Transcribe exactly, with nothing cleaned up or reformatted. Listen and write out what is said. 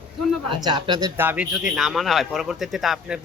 ধন্যবাদ। আচ্ছা, আপনাদের দাবি যদি না মানা হয় পরবর্তীতে তা আপনাদের।